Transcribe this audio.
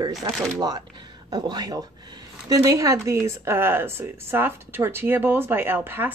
That's a lot of oil. Then they had these soft tortilla bowls by El Paso.